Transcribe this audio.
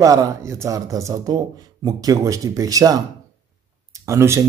12. याचा अर्थ असा होतो, मुख्य गोष्टीपेक्षा अनुषंगिक.